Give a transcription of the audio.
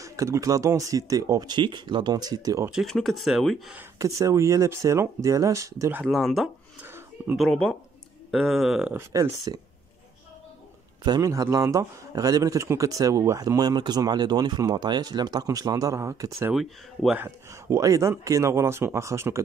كتقول لك la densité optique، la densité optique شنو كتساوي؟ كتساوي هي l'epsilon ديالاش؟ ديال واحد لاندا مضروبة في LC. فاهمين؟ هاد لاندا غالبا كتكون كتساوي واحد. المهم ركزوا مع les données في المعطيات، الا ما عطاكمش لاندا راها كتساوي واحد. وأيضا كاينه relation أخرى شنو.